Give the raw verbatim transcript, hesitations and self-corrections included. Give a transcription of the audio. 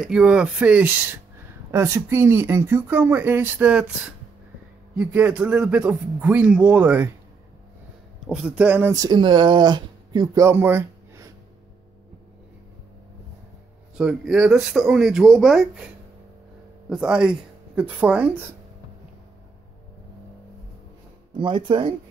Your fish, uh, zucchini and cucumber is that you get a little bit of green water of the tannins in the cucumber. So yeah, that's the only drawback that I could find in my tank.